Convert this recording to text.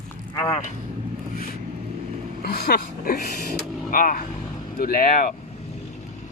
หลุดแล้ว